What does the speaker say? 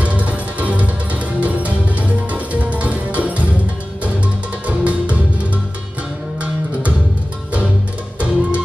(no speech)